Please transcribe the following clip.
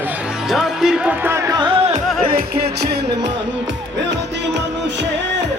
জাতির পতাকা রেখেছেন মান, মেহনতি মানুষের।